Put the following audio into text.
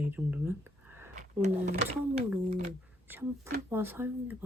이 정도면? 오늘 처음으로 샴푸바 사용해봤.